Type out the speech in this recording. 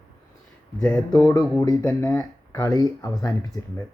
ജയത്തോടു കൂടി തന്നെ കളി അവസാനിപ്പിച്ചിട്ടുണ്ട്.